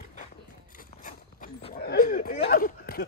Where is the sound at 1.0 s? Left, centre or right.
Left.